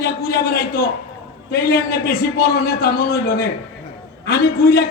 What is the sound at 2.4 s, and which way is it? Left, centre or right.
A man's voice, left.